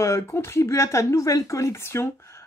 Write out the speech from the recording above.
Contribuer à ta nouvelle collection.